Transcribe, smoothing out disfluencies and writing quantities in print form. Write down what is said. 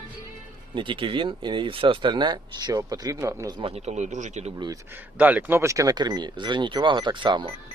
Не тільки він, і все остальне, що потрібно, ну, з магнітолою дружить і дублюється. Далі, кнопочки на кермі. Зверніть увагу так само.